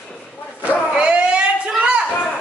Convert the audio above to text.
And to the left.